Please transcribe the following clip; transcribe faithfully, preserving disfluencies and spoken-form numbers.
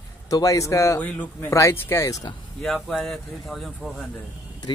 तो भाई इसका वही लुक में प्राइस क्या है इसका? ये आपको आएगा three thousand four hundred.